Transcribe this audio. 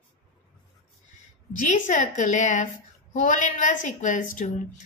G circle F whole inverse equals to